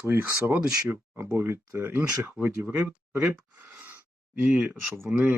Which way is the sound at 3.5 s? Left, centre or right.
Right.